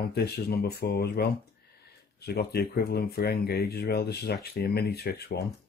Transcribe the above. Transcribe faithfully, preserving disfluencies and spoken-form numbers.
This is number four as well. So I got the equivalent for N-gauge as well. This is actually a Minitrix one.